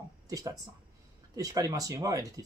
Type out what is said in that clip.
で、日立さん。で、光マシンは NTT。